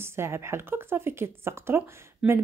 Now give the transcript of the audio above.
ساعة بحال هكاك صافي كيتسقطروا. من.